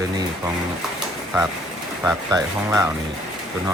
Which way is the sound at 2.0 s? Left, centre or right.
Centre.